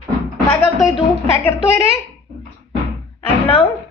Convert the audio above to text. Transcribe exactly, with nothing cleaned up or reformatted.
काय करतोय तू? काय करतोय रे अर्णव?